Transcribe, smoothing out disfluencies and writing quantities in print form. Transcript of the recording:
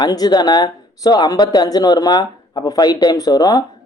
5 தானே. ஸோ 55ன்னு வருமா? அப்போ 5 டைம்ஸ் வரும்.